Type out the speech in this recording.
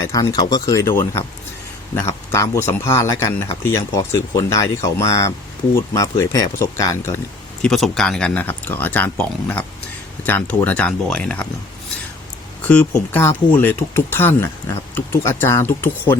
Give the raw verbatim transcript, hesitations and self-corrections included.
ท่านเขาก็เคยโดนครับ นะครับ ตามบทสัมภาษณ์แล้วกันนะครับ ที่ยังพอสืบค้นได้ที่เขามาพูดมาเผยแผ่ประสบการณ์กันที่ประสบการณ์กันนะครับ ก็อาจารย์ป๋องนะครับ อาจารย์โทนอาจารย์บอยนะครับเนาะ คือผมกล้าพูดเลยทุก ๆ ท่านนะครับ ทุก ๆ อาจารย์ทุก ๆ คน